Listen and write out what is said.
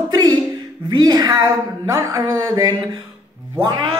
3, we have none other than